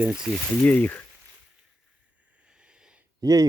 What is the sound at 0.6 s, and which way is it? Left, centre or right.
Speech, left.